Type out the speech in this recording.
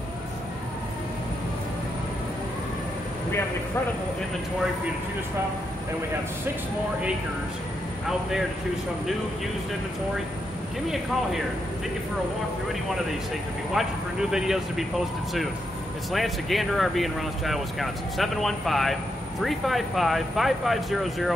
We have an incredible inventory for you to choose from, and we have 6 more acres out there to choose from, new, used inventory. Give me a call here. Take you for a walk through any one of these things. Be watching for new videos to be posted soon. It's Lance at Gander RV in Rothschild, Wisconsin. 715-355-5500.